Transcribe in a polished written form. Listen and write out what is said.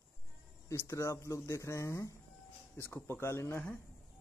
इस तरह आप लोग देख रहे हैं, इसको पका लेना है।